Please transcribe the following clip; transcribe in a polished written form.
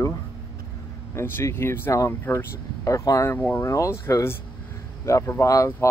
And she keeps acquiring more rentals because that provides